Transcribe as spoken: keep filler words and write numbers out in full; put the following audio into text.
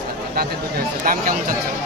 দাঁতে দুটো হয়েছে। দাম কেমন চাচ্ছেন?